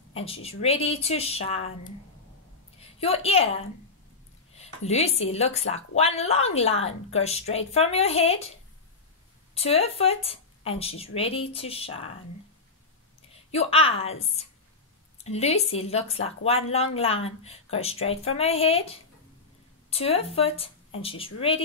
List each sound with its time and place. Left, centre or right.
0.1 s speech: centre
3.0 s speech: centre
13.3 s a woman's voice: centre